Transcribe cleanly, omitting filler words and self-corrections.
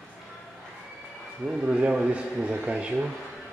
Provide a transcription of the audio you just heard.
Ну, друзья, вот здесь мы заканчиваем.